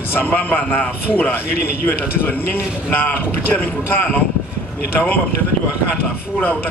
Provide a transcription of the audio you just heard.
Sambamba na FURA ili nijue tatizo ni nini, na kupitia mikutano nitaomba mtendaji wa kata FURA.